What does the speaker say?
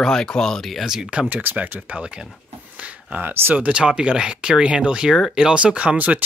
High quality, as you'd come to expect with Pelican. So the top, you got a carry handle here. It also comes with